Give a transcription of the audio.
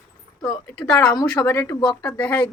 তো একটু দাঁড়াও, সবাই একটু বকটা দেখাই।